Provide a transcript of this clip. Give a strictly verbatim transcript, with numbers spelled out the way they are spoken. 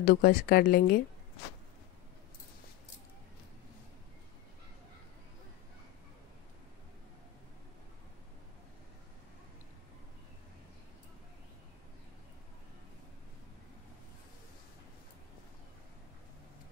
कद्दूकस कर लेंगे।